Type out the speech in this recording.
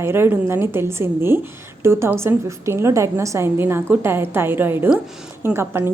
Thyroid ఉందని తెలిసింది. 2015లో diagnose అయింది నాకు థైరాయిడ్. ఇంక అప్పటి నుంచి.